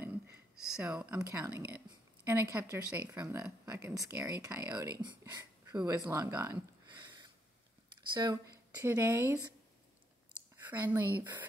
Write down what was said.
So I'm counting it. And I kept her safe from the fucking scary coyote who was long gone. So today's friendly